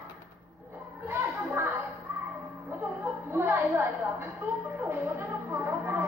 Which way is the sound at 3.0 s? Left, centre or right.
Right.